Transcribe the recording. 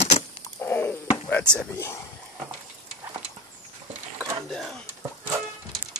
Oh, that's heavy. Calm down.